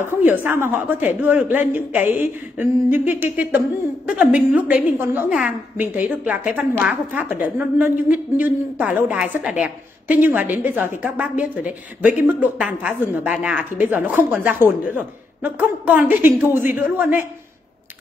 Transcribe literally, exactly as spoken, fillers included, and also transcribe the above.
Không hiểu sao mà họ có thể đưa được lên những cái những cái cái cái tấm, tức là mình lúc đấy mình còn ngỡ ngàng, mình thấy được là cái văn hóa của Pháp ở đấy nó, nó như, như những tòa lâu đài rất là đẹp. Thế nhưng mà đến bây giờ thì các bác biết rồi đấy, với cái mức độ tàn phá rừng ở Bà Nà thì bây giờ nó không còn ra hồn nữa rồi, nó không còn cái hình thù gì nữa luôn đấy.